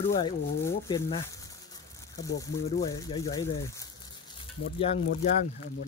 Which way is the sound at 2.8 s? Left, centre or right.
Centre.